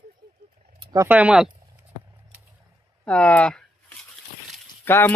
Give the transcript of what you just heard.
कसा आहे माल? काय?